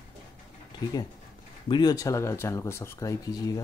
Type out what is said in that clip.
ठीक है, वीडियो अच्छा लगा चैनल को सब्सक्राइब कीजिएगा।